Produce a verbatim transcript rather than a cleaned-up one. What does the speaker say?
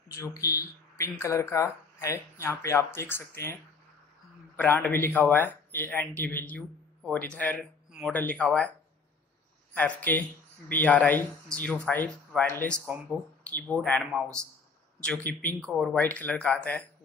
जो कि pink colour का है। यहाँ पे आप देख सकते हैं ब्रांड भी लिखा हुआ है A N T value, और इधर मॉडल लिखा हुआ है F K B R I zero five wireless combo keyboard and mouse, जो कि पिंक और वाइट कलर का आता है।